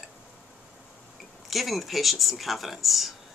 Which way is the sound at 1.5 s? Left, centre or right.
Centre.